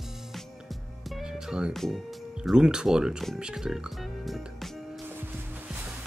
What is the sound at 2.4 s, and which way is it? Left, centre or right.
Speech, centre.